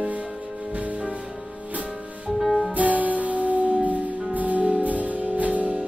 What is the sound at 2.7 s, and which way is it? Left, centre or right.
Music, right.